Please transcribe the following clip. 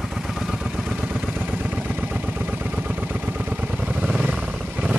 (no speech)